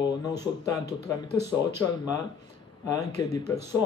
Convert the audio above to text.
non soltanto tramite social, ma anche di persona.